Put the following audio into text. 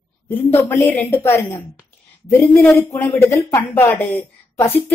விருந்தோம்பலே ரெண்டு பாருங்க. விருந்தினருக்கு உணவிடுதல் பண்பாடு, பசித்த.